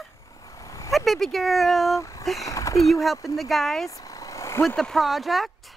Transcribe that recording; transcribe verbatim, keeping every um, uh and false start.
Hi, baby girl. Are you helping the guys with the project?